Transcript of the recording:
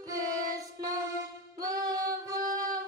Krishna.